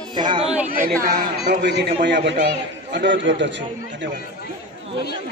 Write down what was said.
त्यहाँ अहिले नगइदिने म यहाँबाट अनुरोध गर्दछु। धन्यवाद।